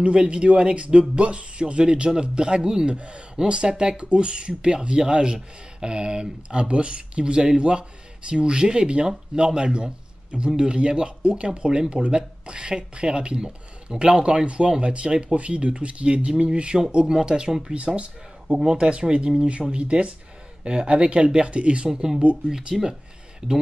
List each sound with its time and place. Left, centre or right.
0.0 s speech: right
2.9 s speech: right
15.3 s speech: right
17.9 s speech: right
22.5 s speech: right